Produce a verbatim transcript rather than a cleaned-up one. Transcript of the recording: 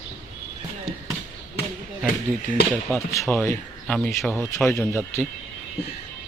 এক দুই তিন চার পাঁচ ছয়, আমি সহ ছয়জন যাত্রী।